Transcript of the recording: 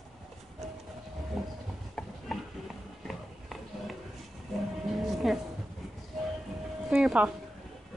Here. Give me your paw.